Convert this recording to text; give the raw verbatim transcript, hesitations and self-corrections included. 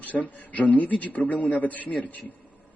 Że on nie widzi problemu nawet w śmierci.